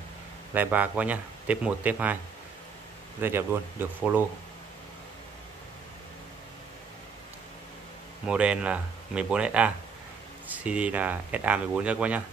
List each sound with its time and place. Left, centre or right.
0.6 s speech: centre
3.2 s speech: centre
8.3 s speech: centre